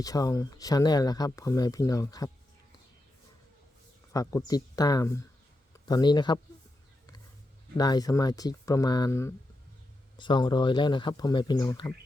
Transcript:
ช่อง Channel นะครับพ่อแม่พี่น้องครับ ฝากกดติดตาม ตอนนี้นะครับ ได้สมาชิกประมาณ 200 แล้วนะครับพ่อแม่พี่น้องครับ